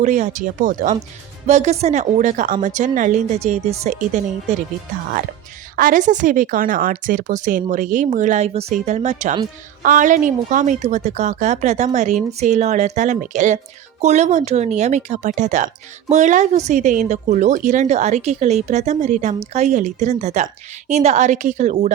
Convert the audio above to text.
உரையாற்றிய போது வெகுசன ஊடக அமைச்சர் நலிந்த ஜயதிஸ்ஸ இதனை தெரிவித்தார். அரசு சேவைக்கான ஆட்சேர்ப்பு செயல்முறையை மீளாய்வு செய்தல் மற்றும் ஆளணி முகாமைத்துவத்துக்காக பிரதமரின் செயலாளர் தலைமையில் குழு ஒன்று நியமிக்கப்பட்டது. மீளாய்வு செய்த இந்த குழு 2 அறிக்கைகளை பிரதமரிடம் கையளித்திருந்தது. இந்த அறிக்கைகள்.